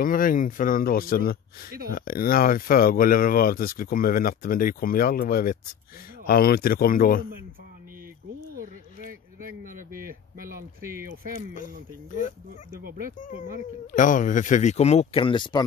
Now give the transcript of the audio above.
Om regn för någon dag sedan. Idag? Nej, i förrgår eller vad det var, att det skulle komma över natten, men det kommer ju aldrig vad jag vet. Ja, om inte det kom då. Jo, men fan, igår regnade det mellan 3 och 5 eller någonting. Då det var blött på marken. Ja, för vi kom åkande.